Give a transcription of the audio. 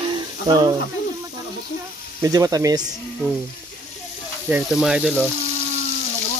Oh. Medyo matamis. Yan, ito mga idol, oh.